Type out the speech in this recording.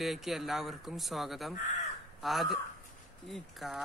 എല്ലാവർക്കും സ്വാഗതം. ആദ്യ ഈ.